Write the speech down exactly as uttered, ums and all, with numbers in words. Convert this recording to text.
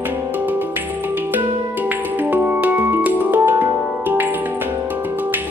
(no speech)